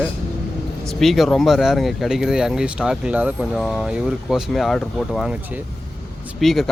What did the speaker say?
Speaker ரொம்ப ரேருங்க, கிடைக்கிறது எங்கேயும் ஸ்டாக் இல்லாத கொஞ்சம் இவருக்கோசமே ஆர்டர் போட்டு வாங்குச்சு. ஸ்பீக்கர்.